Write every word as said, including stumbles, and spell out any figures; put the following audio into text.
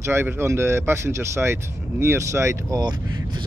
Driver on the passenger side, near side, or if it's